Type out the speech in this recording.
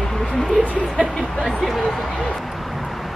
I came in and said,